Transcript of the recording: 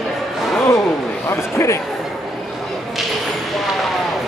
Whoa, I was kidding.